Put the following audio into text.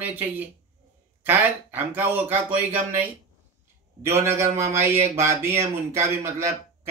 चाहिए। खैर हमका वो का कोई गम नहीं। देवनगर में हमारी एक भाभी है, हम उनका भी मतलब।